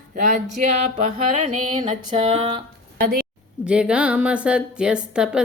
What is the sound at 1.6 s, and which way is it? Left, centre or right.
Music, right.